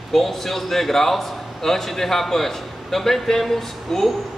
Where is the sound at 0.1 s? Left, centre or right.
Centre.